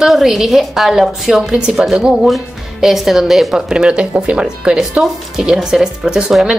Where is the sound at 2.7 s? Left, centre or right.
Centre.